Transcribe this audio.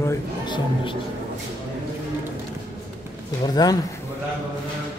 Broj 18. Dobar dan.